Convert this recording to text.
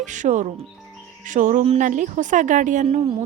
Showroom. ಶೋರೂಮ್ನಲ್ಲಿ ಹೊಸ ಗಾಡಿಯನ್ನು.